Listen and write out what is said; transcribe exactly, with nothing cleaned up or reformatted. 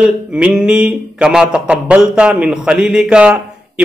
मिन्नी कमा तक़ब्बलता मिन खलीलिका।